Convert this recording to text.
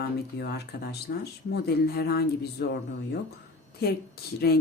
Ediyor arkadaşlar. Modelin herhangi bir zorluğu yok. Tek renk.